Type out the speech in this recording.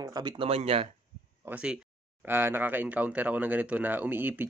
Kabit naman niya. O kasi nakaka-encounter ako ng ganito na umiipit.